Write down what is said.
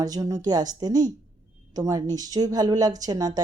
জন্য কি আসতে নেই? তোমার নিশ্চয়ই ভালো লাগছে না, তাই।